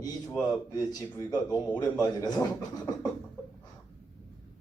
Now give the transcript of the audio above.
이 조합의 GV가 너무 오랜만이라서.